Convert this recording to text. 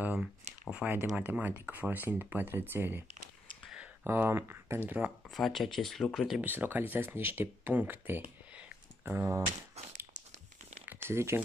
O foaie de matematică folosind pătrățele. Pentru a face acest lucru trebuie să localizați niște puncte. Să zicem.